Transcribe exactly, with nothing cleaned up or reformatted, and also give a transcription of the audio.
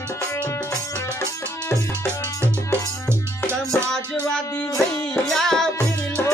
समाजवादी भैया फिर।